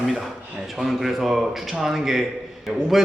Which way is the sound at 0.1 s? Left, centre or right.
Centre.